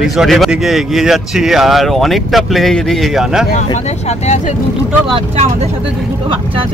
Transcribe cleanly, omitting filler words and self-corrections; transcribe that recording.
রিসর্টের দিকে এগিয়ে যাচ্ছি, আর অনেকটা প্লে এরিয়া না। আমাদের সাথে আছে দুটো বাচ্চা, আমাদের সাথে দুটো বাচ্চা আছে।